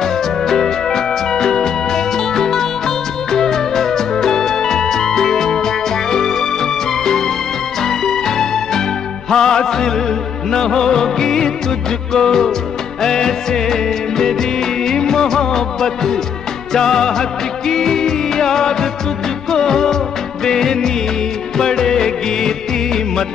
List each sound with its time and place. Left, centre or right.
0.0 s music: centre
20.4 s music of bollywood: centre